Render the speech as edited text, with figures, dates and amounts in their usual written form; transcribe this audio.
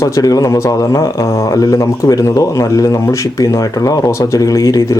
ചെടികൾ നമ്മൾ സാധാരണ അല്ലെങ്കിൽ നമുക്ക് വരുന്നതോ അല്ലെങ്കിൽ നമ്മൾ ഷിപ്പ് ചെയ്യുന്നതായിട്ടുള്ള റോസാ ചെടികൾ ഈ രീതിയിൽ.